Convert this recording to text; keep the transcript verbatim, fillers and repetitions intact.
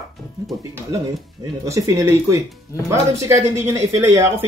Hmm, kunti nga lang eh. Ayun, kasi finilay ko eh. Mm. Mga Tipsy, kahit hindi nyo na i-fillet, ako.